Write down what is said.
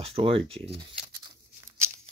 Origin.